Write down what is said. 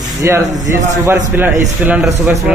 GR G super Splendor, super.